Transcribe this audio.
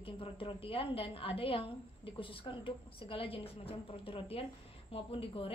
Bikin roti-rotian, dan ada yang dikhususkan untuk segala jenis macam roti-rotian maupun digoreng.